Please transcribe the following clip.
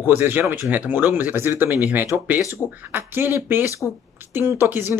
O rosé geralmente remete a morango, mas ele também me remete ao pêssego. Aquele pêssego que tem um toquezinho.